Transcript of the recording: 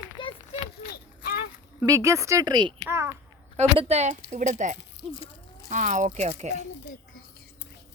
Biggest tree എവിടുത്തെ? ഇവിടുത്തെ. ആ, ഓക്കെ ഓക്കെ.